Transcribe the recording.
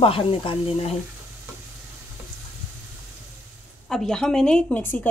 बाहर निकाल लेना है। अब यहाँ मैंने एक मिक्सी का